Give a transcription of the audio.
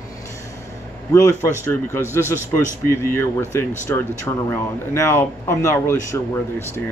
Really frustrating because this is supposed to be the year where things started to turn around, and now I'm not really sure where they stand.